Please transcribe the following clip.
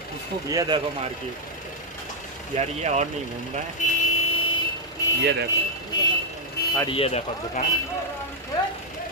ये देखो मार्केट यार, ये और नहीं घूम रहा है। ये देखो और ये देखो दुकान।